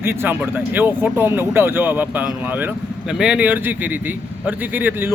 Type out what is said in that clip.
ગીત સાંભળતા, એવો ખોટો અમને ઉડાવ જવાબ આપવાનો આવેલો. એટલે મેં એની અરજી કરી હતી. અરજી કરી એટલે.